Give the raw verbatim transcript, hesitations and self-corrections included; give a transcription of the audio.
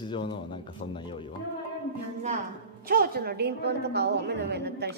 常のなんかそんな用意は？あのさ、蝶々の鱗粉とかを目の上に塗ったり。